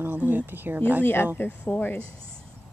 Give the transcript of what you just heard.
All the way up to here. But Usually after 4 is.